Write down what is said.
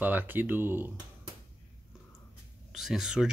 Falar aqui do sensor de